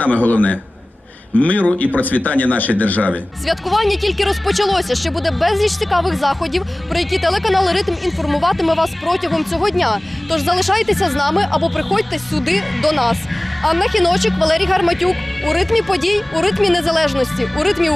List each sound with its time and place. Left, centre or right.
0.0 s speech: left
1.4 s speech: left
3.4 s speech: centre